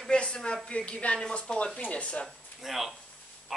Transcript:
Kalbėsime apie gyvenimas palapinėse. Now,